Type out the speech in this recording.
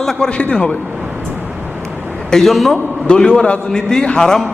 আল্লাহ করে সেদিন হবে। এই জন্য দলীয় রাজনীতি হারাম।